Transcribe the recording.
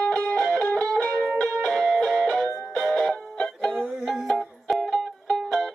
(no speech)